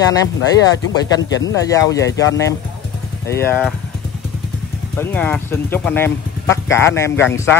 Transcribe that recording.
Anh em để chuẩn bị canh chỉnh giao về cho anh em. Thì Tuấn xin chúc anh em, tất cả anh em gần xa.